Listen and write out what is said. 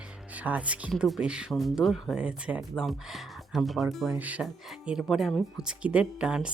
সাজ কিন্তু বেশ সুন্দর হয়েছে একদম বর কনের সাজ। এরপরে আমি পুচকিদের ডান্স।